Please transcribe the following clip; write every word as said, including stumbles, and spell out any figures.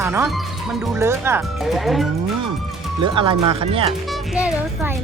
เนาะมันดูเลอะอ่ะอื้อหือเลอะอะไรมาคะเนี่ย ได้รถไฟ